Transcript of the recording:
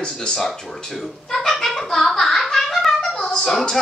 In the sock drawer too. Sometimes.